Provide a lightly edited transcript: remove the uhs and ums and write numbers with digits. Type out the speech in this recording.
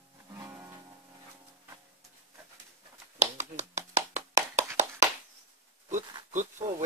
Good for.